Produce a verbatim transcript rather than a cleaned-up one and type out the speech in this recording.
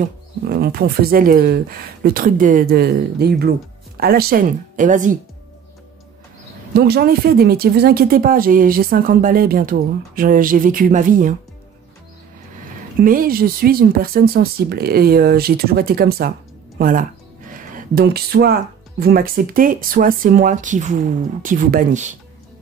On, on faisait le, le truc des, des, des hublots. À la chaîne, et vas-y. Donc j'en ai fait des métiers, vous inquiétez pas, j'ai, j'ai cinquante balais bientôt. Hein. Je, j'ai vécu ma vie. Hein. Mais je suis une personne sensible et euh, j'ai toujours été comme ça. Voilà. Donc soit vous m'acceptez, soit c'est moi qui vous, qui vous bannis.